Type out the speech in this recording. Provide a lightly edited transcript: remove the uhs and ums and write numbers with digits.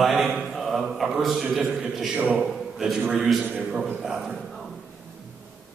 Providing a birth certificate to show that you were using the appropriate bathroom.